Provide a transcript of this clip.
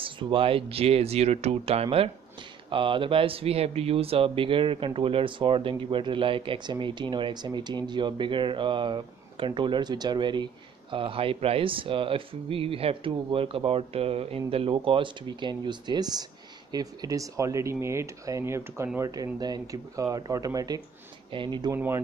XYJ02 timer. Otherwise we have to use bigger controllers for the incubator like XM18 or XM18G or bigger controllers which are very high price. If we have to work about in the low cost, we can use this. If it is already made and you have to convert in the automatic and you don't want